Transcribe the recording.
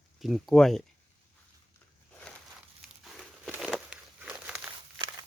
กินกล้วย